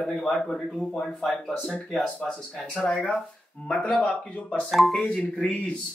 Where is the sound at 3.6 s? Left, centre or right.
Left.